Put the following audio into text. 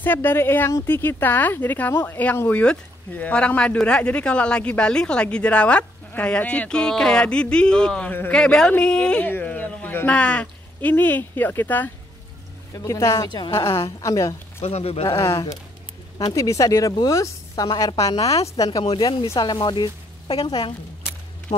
Resep dari Eyang Ti kita. Jadi kamu Eyang Buyut, orang Madura. Jadi kalau lagi balik, lagi jerawat, kayak Ciki, kayak Didi, kayak Belmi. Iya, nah, ini yuk kita ambil. Oh, sampai batangnya juga. Nanti bisa direbus sama air panas dan kemudian misalnya mau dipegang sayang.